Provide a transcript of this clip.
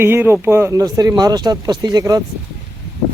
ही रोपं नर्सरी महाराष्ट्रात 35 एकरात.